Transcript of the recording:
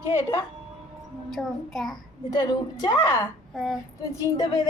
কে এটা? এটা রূপচা। তুমি চিনতে পেরে।